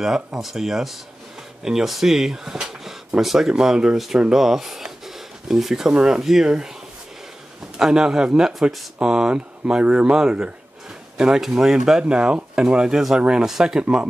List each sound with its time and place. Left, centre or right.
0.0 s speech: centre
4.3 s a sound: centre
5.9 s speech: centre
7.8 s speech: centre